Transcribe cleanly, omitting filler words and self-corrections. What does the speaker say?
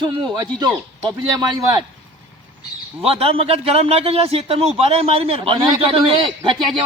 છું હું હજી તો પપી લે મારી વાત. વધારે મગજ ગરમ ના કરજો, ખેતરમાં ઉભા રહે, મારી મહેરબાની સમજો તમે. ગટિયા જેવા.